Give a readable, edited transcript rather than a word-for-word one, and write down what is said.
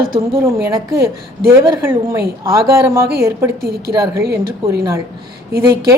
துன்புறும் எனக்கு தேவர்கள் உம்மை ஆகாரமாக ஏற்படுத்தி இருக்கிறார்கள் என்று கூறினாள். இதை.